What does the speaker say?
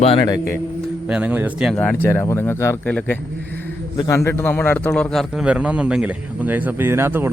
കുർബാനയുടെയൊക്കെ. അപ്പോൾ ഞാൻ നിങ്ങൾ ജസ്റ്റ് ഞാൻ കാണിച്ചു തരാം. അപ്പോൾ നിങ്ങൾക്ക് ആർക്കെങ്കിലൊക്കെ ഇത് കണ്ടിട്ട് നമ്മുടെ അടുത്തുള്ളവർക്ക് ആർക്കെങ്കിലും വരണമെന്നുണ്ടെങ്കിലേ, അപ്പം ഗൈസ്, അപ്പോൾ ഇതിനകത്ത്.